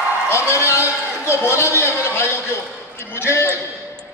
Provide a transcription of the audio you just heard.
और मैंने आज उनको बोला भी है मेरे भाइयों को कि मुझे।